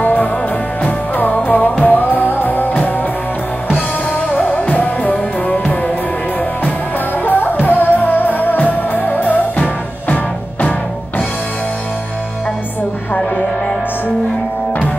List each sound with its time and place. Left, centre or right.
0.0 s music: left
4.3 s music: left
7.2 s music: left